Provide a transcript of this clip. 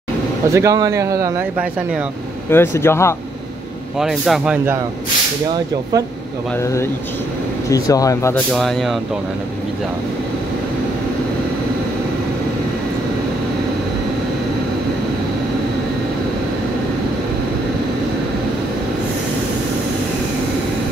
我是刚刚列车长的113年哦，6月19号，花莲站花莲站哦，9点29分，有把这是1774花莲发到9号斗南的 PP 站。